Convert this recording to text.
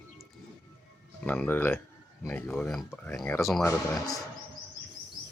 நண்பர்களே, இன்றைக்கி ஓவியம் பயங்கர சுமார் ஃப்ரெண்ட்ஸ்.